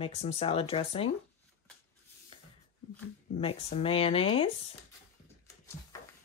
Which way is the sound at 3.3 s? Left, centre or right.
Left.